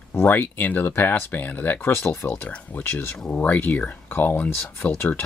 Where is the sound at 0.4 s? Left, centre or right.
Left.